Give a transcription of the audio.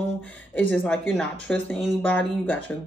It's just like you're not trusting anybody. You got your